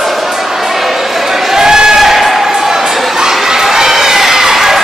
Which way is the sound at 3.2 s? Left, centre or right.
Centre.